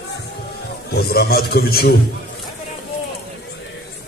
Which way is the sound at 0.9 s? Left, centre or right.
Left.